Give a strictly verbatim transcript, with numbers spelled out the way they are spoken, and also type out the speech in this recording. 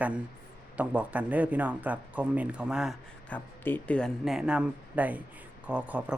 กันต้องบอกกันเด้อพี่น้องครับคอมเมนต์เข้ามาครับติเตือนแนะนำได้ขอขอบพระ